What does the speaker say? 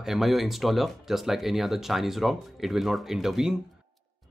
MIUI installer, just like any other Chinese ROM. It will not intervene.